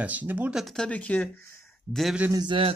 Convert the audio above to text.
Evet, şimdi burada tabii ki devremize